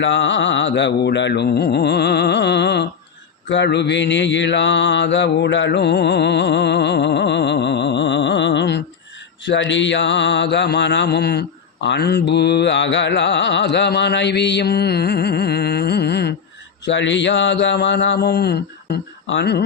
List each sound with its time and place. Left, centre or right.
0.0 s mantra: left